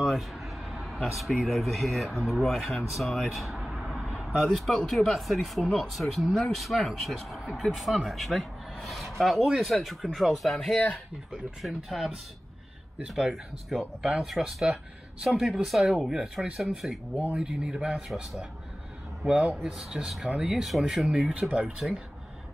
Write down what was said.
Our speed over here on the right hand side. This boat will do about 34 knots, so it's no slouch, so it's quite good fun actually. All the essential controls down here. You've got your trim tabs. This boat has got a bow thruster. Some people will say, oh, you know, 27 feet, why do you need a bow thruster? Well, it's just kind of useful, and if you're new to boating,